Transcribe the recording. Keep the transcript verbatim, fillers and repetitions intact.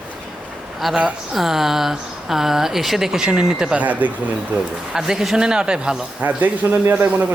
আর আহ, আহ, এসে দেখে শুনে নিতে পারবে। হ্যাঁ, দেখে শুনে নিতে পারবে। আর দেখে শুনে নেওয়াটাই ভালো। হ্যাঁ, দেখে শুনে নেওয়াটাই মনে করেন।